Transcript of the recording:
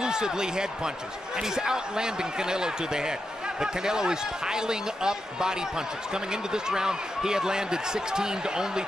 Exclusively head punches, and he's outlanding Canelo to the head. But Canelo is piling up body punches. Coming into this round, he had landed 16 to only